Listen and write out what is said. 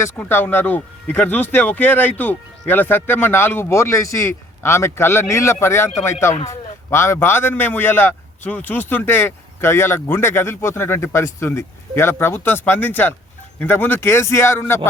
చేసుకుంటా ఉన్నారు. ఇక్కడ చూస్తే ఒకే రైతు ఇలా సత్యమ్మ 4 బోర్లు వేసి ఆమె కళ్ళ నీళ్ల పర్యాంతం అవుతా ఉంది. ఆమె బాధను మేము ఇలా చూస్తుంటే ఇలా గుండె గదిలిపోతున్నటువంటి పరిస్థితి ఉంది. ఇలా ప్రభుత్వం స్పందించాలి. ఇంతకుముందు కేసీఆర్ ఉన్న